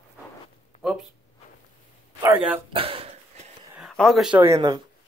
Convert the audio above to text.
Whoops. Sorry, guys. I'll go show you in the